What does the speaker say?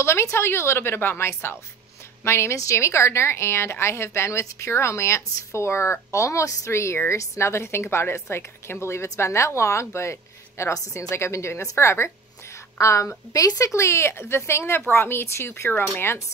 Let me tell you a little bit about myself. My name is Jamie Gardner, and I have been with Pure Romance for almost 3 years. Now that I think about it, it's like, I can't believe it's been that long, but it also seems like I've been doing this forever. Basically, the thing that brought me to Pure Romance